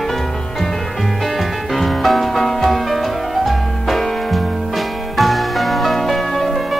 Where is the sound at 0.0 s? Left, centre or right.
Centre.